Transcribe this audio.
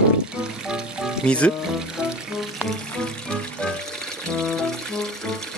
水？